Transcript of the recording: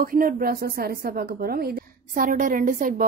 Kohinoor brasso saris தான் பார்க்க போகிறோம். இது சாரியோட ரெண்டு சைட்.